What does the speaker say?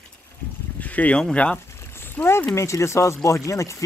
Cheião já. Levemente ali só as bordinhas, né, que